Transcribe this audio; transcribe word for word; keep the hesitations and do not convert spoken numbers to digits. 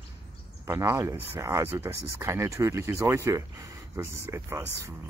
Banales. Ja, also das ist keine tödliche Seuche. Das ist etwas,